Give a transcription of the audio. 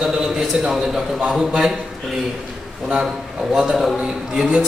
$1000 দিয়েছেন আমাদের ডক্টর মাহবুব ভাই, উনি ওনার ওয়াদাটা উনি দিয়ে দিয়েছেন।